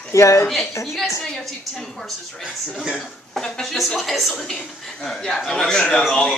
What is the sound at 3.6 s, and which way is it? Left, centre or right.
A woman's voice, centre.